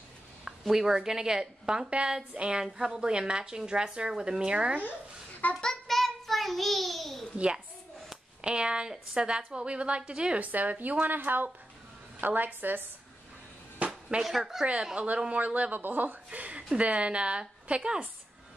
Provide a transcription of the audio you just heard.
We were gonna get bunk beds and probably a matching dresser with a mirror. A bunk bed for me! Yes. And so that's what we would like to do. So if you want to help Alexis make her crib a little more livable, then pick us.